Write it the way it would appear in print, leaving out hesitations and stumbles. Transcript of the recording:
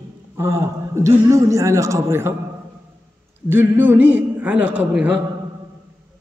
دلوني على قبرها، دلوني على قبرها.